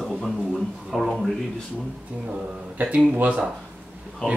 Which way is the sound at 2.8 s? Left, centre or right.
Right.